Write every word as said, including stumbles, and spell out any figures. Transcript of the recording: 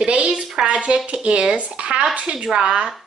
Today's project is how to draw